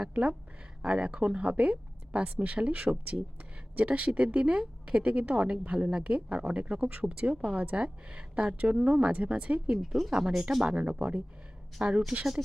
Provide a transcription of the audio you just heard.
রাখলাম। আর এখন হবে পাঁচমিশালি সবজি, যেটা শীতের দিনে খেতে কিন্তু অনেক ভালো লাগে আর অনেক রকম সবজিও পাওয়া যায়। তার জন্য মাঝে মাঝেই কিন্তু আমার এটা বানানো পড়ে। আর রুটির সাথে।